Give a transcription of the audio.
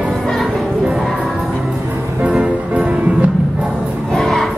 Something to tell.